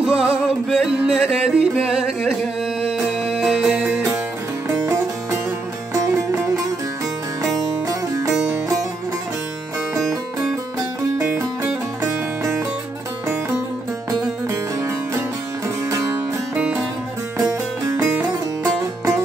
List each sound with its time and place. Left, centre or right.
0.0 s music: centre
7.4 s music: right
12.0 s music: right
15.9 s music: right
17.5 s music: right